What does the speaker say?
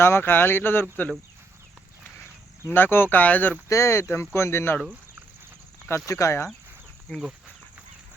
జామ కాయలు ఇట్లా దొరుకుతలేవు. ఇందాక ఒక కాయ దొరికితే తెంపుకొని తిన్నాడు, కచ్చుకాయ. ఇంకో.